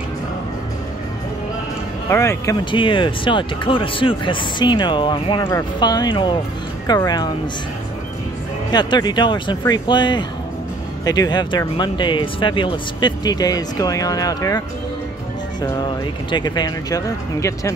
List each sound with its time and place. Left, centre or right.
2.0 s speech: centre
8.7 s speech: centre
15.6 s speech: centre